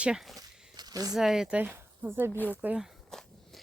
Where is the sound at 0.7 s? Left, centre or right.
Right.